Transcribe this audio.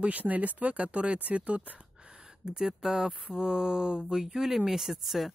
Обычной листвой, которые цветут где-то в июле месяце.